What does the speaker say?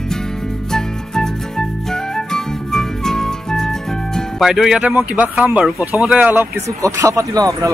বাইদেউ, ইয়াতে মই কিবা খাম বাৰু, প্ৰথমতে অলপ কিছু কথা পাতি লওঁ আপোনাৰ।